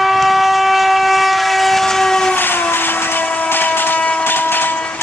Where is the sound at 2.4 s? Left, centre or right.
Left.